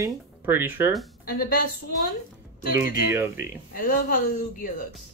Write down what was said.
Pretty sure. And the best one? Lugia V. I love how the Lugia looks.